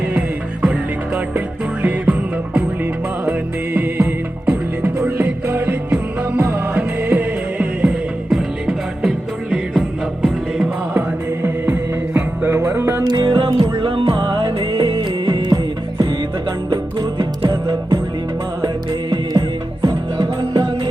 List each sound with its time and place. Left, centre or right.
0.6 s music: centre
3.8 s music: right
8.3 s music: centre
11.4 s music: right
13.1 s music: right
16.6 s music: right
19.8 s music: right